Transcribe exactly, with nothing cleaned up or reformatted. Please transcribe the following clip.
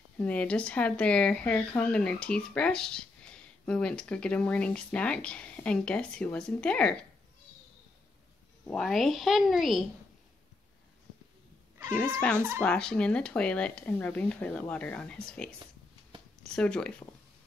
And they just had their hair combed and their teeth brushed. We went to go get a morning snack, and guess who wasn't there? Why, Henry! He was found splashing in the toilet and rubbing toilet water on his face. So joyful.